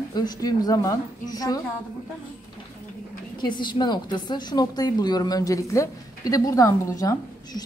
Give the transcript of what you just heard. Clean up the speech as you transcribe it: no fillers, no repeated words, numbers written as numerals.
Ölçtüğüm zaman şu kağıdı burada mı? Kesişme noktası. Şu noktayı buluyorum öncelikle. Bir de buradan bulacağım. Şu.